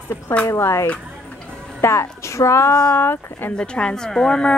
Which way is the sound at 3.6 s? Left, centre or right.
Centre.